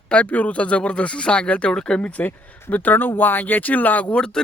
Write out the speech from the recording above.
पेरूचा जबरदस्त सांगायला तेवढं कमीच आहे मित्रांनो. वांग्याची लागवड तर.